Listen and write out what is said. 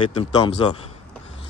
Hit them thumbs up.